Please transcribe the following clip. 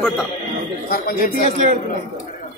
పెడతా.